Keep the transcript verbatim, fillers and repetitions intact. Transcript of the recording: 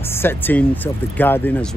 Settings of the garden as well.